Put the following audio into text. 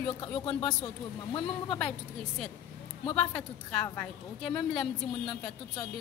Yo konn panse otreman. Mwen menm mwen pa bay tout resèt. Mwen pa fè tout travay tou, ok? Menm lè m di moun nan m fè tout sòt de.